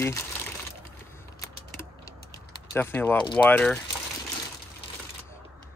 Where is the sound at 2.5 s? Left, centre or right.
Centre.